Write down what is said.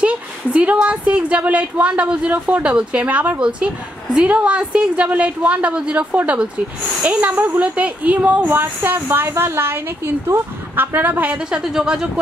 01688100433। আমি আবার বলছি 01688100433। এই নাম্বারগুলোতে ইমো, হোয়াটসঅ্যাপ, ভাইবার লাইনে কিন্তু আপনারা ভাইয়াদের সাথে যোগাযোগ।